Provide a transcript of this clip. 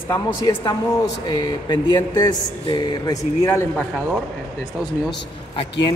Estamos pendientes de recibir al embajador de Estados Unidos aquí en